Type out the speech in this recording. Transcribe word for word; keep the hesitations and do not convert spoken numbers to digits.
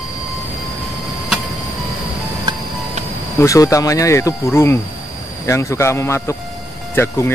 Musuh utamanya yaitu burung yang suka mematuk jagung.